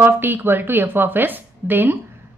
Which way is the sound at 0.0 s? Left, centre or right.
Right.